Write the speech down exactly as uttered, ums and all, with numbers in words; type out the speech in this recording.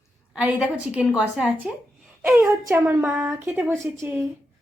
আর এই দেখো চিকেন কষা আছে। এই হচ্ছে আমার মা খেতে বসেছে।